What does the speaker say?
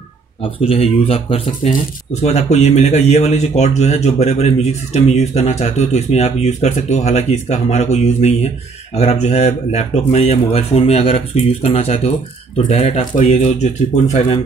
आप इसको जो है यूज़ आप कर सकते हैं। उसके बाद आपको ये मिलेगा, ये वाले जो कॉर्ड जो है जो बड़े बड़े म्यूजिक सिस्टम में यूज़ करना चाहते हो तो इसमें आप यूज़ कर सकते हो। हालांकि इसका हमारा कोई यूज़ नहीं है। अगर आप जो है लैपटॉप में या मोबाइल फ़ोन में अगर आप इसको यूज़ करना चाहते हो तो डायरेक्ट आपका ये जो 3.5 mm।